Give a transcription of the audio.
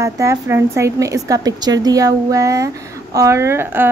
आता है। Front side में इसका पिक्चर दिया हुआ है और।